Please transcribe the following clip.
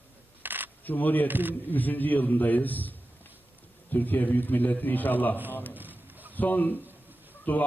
Cumhuriyet'in 100. yılındayız. Türkiye Büyük Milleti inşallah. Son dua.